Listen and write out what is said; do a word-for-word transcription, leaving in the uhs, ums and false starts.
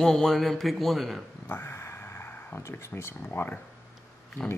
Want one of them? Pick one of them. Nah, I'll drink me some water. I need